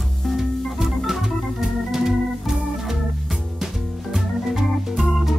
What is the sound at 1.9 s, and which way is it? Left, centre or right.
Organ, centre.